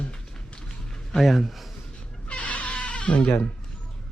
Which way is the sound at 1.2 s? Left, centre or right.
Centre.